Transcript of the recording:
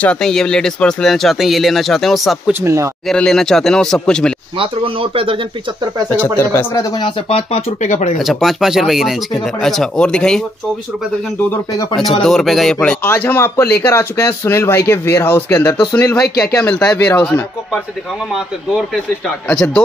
चाहते हैं, ये लेडीज पर्स लेना चाहते हैं, ये लेना चाहते हैं, वो सब कुछ मिलने वाला वगैरह लेना चाहते हैं ना, वो सब कुछ मिले। मात्र वो 9 रुपए दर्जन, 75 पैसे का पड़ेगा। 75 पैसे। देखो यहाँ से 5-5 रुपए का पड़ेगा। अच्छा, 5-5 रुपए की रेंज के अंदर। अच्छा, और दिखाइए। 24 रुपए दर्जन, 2-2 रुपए का पड़ने वाला। अच्छा, 2 रुपए का ये पड़ेगा। आज हम आपको लेकर आ चुके हैं सुनील भाई के वेयर हाउस के अंदर। तो सुनील भाई क्या क्या मिलता है वेयर हाउस में? आपको पर्स दिखाऊंगा, मात्र 2 रुपए से स्टार्ट है। अच्छा, 2।